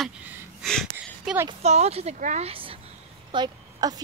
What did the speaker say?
You like fall to the grass like a few.